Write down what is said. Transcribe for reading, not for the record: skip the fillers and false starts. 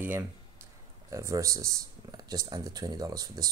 Versus just under $20 for this.